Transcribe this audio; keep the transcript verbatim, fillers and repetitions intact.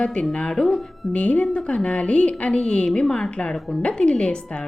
తిన్నాడు, నేనెందుకు అనాలి అని ఏమీ మాట్లాడకుండా తినిలేస్తాడు.